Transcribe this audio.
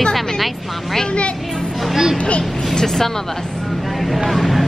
Least I'm a nice mom, right? To some of us.